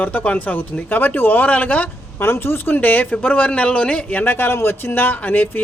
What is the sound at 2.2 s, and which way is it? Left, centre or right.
A man's voice, left.